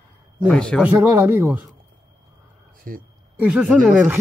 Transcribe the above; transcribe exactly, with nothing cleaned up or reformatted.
Mira, observar, amigos. Sí. Eso son energías.